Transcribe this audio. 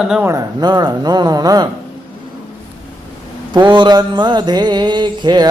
न म्हणा, न न न न. पोरांमध्ये खेळा.